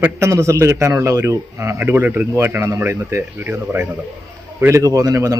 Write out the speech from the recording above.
പെട്ടെന്ന് റിസൾട്ട് കിട്ടാനുള്ള ഒരു അടിപൊളി ഡ്രിങ്കുമായിട്ടാണ് നമ്മുടെ ഇന്നത്തെ വീഡിയോ എന്ന് പറയുന്നത്. വീഡിയോയിലേക്ക് പോകുന്നതിന് മുമ്പ്.